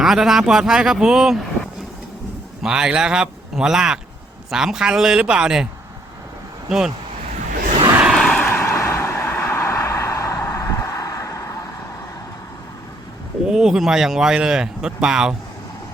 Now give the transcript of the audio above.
เดินทางปลอดภัยครับผม มาอีกแล้วครับ หัวลากสามคันเลยหรือเปล่าเนี่ย นู่น โอ้ขึ้นมาอย่างไวเลย รถเปล่า